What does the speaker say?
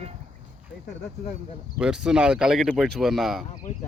பெருசு நான் அதை கலக்கிட்டு போயிடுச்சு பாருண்ணா. போயிடுச்சா?